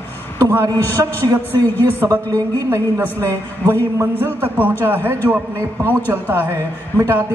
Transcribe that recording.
तुम्हारी शख्सियत से ये सबक लेंगी नई नस्लें, वही मंजिल तक पहुंचा है जो अपने पांव चलता है। मिटा।